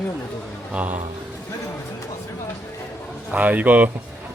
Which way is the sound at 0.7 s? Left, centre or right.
Right.